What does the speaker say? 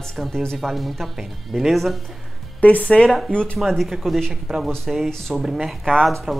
de escanteios e vale muito a pena, beleza? Terceira e última dica que eu deixo aqui para vocês sobre mercados, para